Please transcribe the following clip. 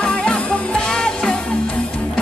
I am magic.